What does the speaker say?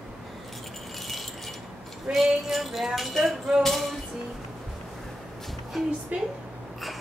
Ring around the rosy. Can you spin?